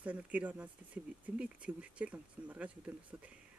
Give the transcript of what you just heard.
Сайн гэр орноос зэмбэл цэвэрлэчихээд л унтсан, маргааш өглөө босоод.